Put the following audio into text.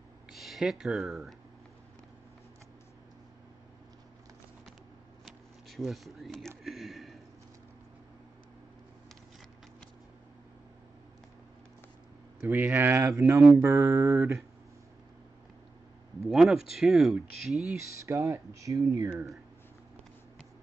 Kicker. 2 of 3. Then we have numbered 1 of 2, G. Scott Jr.